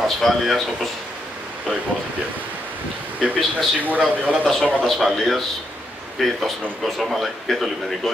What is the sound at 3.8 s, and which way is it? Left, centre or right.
Speech, right.